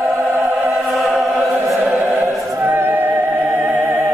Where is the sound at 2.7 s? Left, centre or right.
Right.